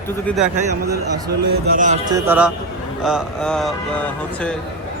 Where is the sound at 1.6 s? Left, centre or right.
Right.